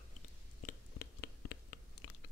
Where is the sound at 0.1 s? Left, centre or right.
Left.